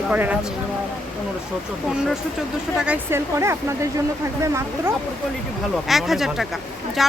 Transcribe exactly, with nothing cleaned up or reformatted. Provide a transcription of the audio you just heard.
করেন। আচ্ছা, পনেরোশো। পনেরোশো চোদ্দোশো টাকায় সেল করে, আপনাদের জন্য থাকবে মাত্র কাপড় কোয়ালিটি ভালো। এক হাজার টাকা। যার।